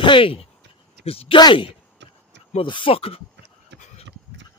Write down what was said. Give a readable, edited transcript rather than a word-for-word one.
Pain is gain, motherfucker.